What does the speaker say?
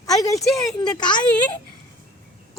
அது கழிச்சு இந்த காய்.